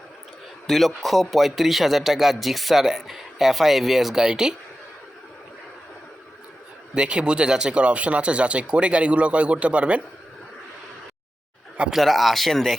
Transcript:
2,35,000 টাকা Gixxer FI ABS গাড়িটি। দেখে বুঝে যাচাই করার অপশন আছে, যাচাই করে গাড়িগুলো ক্রয় করতে পারবেন। আপনারা আসেন।